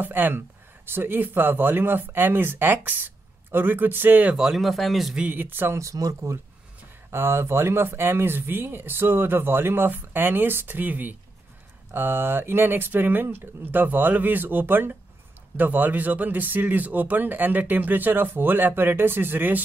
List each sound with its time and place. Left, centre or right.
0.0 s speech: right
4.4 s speech: centre
5.3 s speech: right
5.7 s speech: right
7.1 s speech: right
11.9 s speech: right